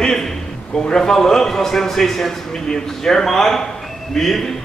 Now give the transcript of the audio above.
Livre, como já falamos, nós temos 600 milímetros de armário livre.